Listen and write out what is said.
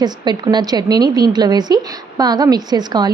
చేసి పెట్టుకున్న చట్నీని దీంట్లో వేసి బాగా మిక్స్ చేసుకోవాలి.